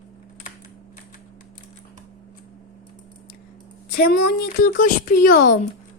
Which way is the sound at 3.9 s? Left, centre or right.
Left.